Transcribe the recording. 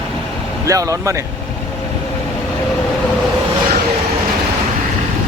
แล้วร้อนมาเนี่ย